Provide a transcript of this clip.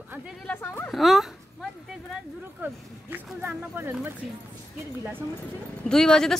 2 बजे त।